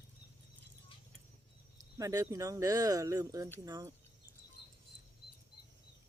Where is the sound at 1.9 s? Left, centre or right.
Centre.